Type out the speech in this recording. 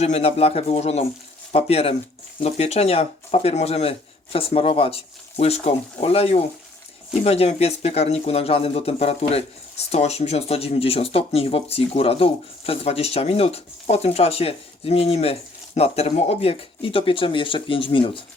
Na blachę wyłożoną papierem do pieczenia. Papier możemy przesmarować łyżką oleju i będziemy piec w piekarniku nagrzanym do temperatury 180-190 stopni w opcji góra-dół przez 20 minut. Po tym czasie zmienimy na termoobieg i dopieczemy jeszcze 5 minut.